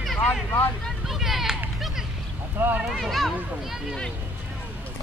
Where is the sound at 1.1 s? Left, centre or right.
Centre.